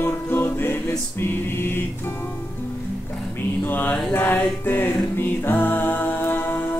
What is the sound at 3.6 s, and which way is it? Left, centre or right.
Music, left.